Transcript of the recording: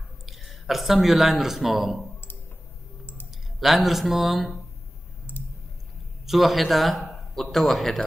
ارسم یو line رسموم. Line رسموم، څو واحده؟ 8 واحده.